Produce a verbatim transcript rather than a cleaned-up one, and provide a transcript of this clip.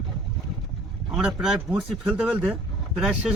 আমরা প্রায় বড়শি ফেলতে ফেলতে প্রায় শেষ।